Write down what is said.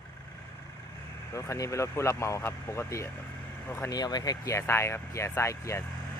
รถคันนี้เป็นรถผู้รับเหมาครับ ปกติ รถคันนี้เอาไว้แค่เกียร์ทรายครับ เกียร์ทรายเกียร์